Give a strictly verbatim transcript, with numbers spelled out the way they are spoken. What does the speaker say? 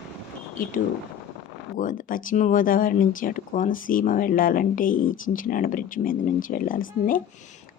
ఇటు గోదా పశ్చిమ గోదావరి నుంచి అటు కోనసీమ వెళ్ళాలంటే ఈ చించినాడ బ్రిడ్జ్ మీద నుంచి వెళ్ళాల్సిందే.